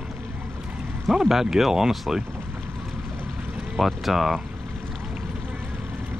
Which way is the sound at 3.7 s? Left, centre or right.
Centre.